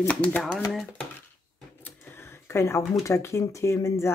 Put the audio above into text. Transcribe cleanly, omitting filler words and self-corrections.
Dame. Können auch Mutter-Kind-Themen sein.